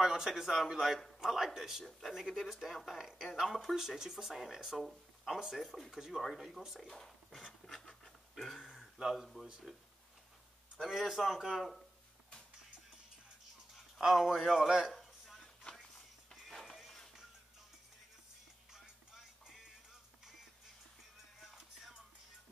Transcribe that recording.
Gonna check this out and be like, I like that shit. That nigga did his damn thing. And I'm appreciate you for saying that. So I'm gonna say it for you because you already know you gonna say it. No, this is bullshit. Let me hear something, cuz. I don't want to hear all that.